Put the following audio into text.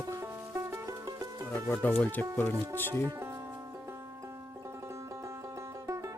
আর একবার double check করে নিচ্ছি।